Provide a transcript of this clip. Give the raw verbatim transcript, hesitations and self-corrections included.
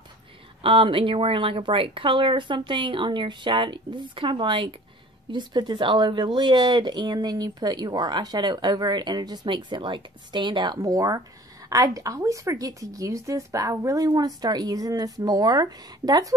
Um, and you're wearing like a bright color or something on your shadow. This is kind of like, you just put this all over the lid and then you put your eyeshadow over it, and it just makes it like stand out more. I always forget to use this, but I really want to start using this more. That's what